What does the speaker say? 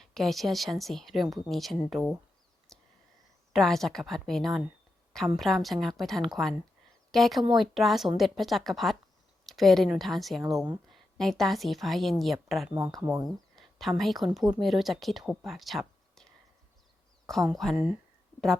แกเชื่อฉันสิ เรื่องพวกนี้ฉันรู้ ตราจักรพรรดิเวนอน คำพร่ำชะงักไปทันควัน แกขโมยตราสมเด็จพระจักรพรรดิ เฟรินอุทานเสียงหลง ในตาสีฟ้าเย็นเยียบปราดมองขมงทำให้คนพูดไม่รู้จักคิดหุบปากฉับ ของขวัญรับ